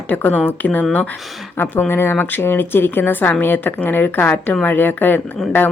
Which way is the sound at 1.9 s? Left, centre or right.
Left.